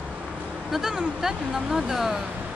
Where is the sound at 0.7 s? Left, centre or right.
Centre.